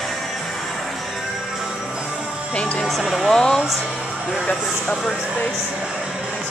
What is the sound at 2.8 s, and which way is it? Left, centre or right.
Speech, centre.